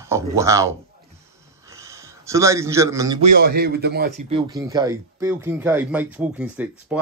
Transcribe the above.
Oh, wow. So, ladies and gentlemen, we are here with the mighty Bill Kincaid. Bill Kincaid makes walking sticks.